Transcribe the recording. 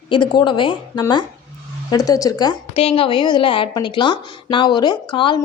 இது கூடவே நம்ம எடுத்து வச்சுருக்க தேங்காவையும் இதில் ஆட் பண்ணிக்கலாம். நான் ஒரு கால்.